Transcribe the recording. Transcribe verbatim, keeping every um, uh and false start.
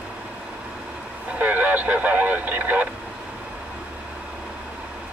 He was asking if I wanted to keep going.